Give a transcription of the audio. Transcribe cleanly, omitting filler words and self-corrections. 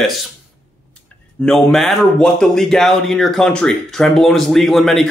This. No matter what the legality in your country, Trenbolone is legal in many